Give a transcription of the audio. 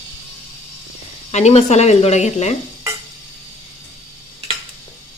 आणि मसाला वेलदोडा घेतला आहे.